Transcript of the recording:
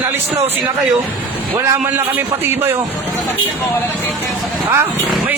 Inalis na, oh, sina kayo. Wala man lang kami patibay, oh. Ha? May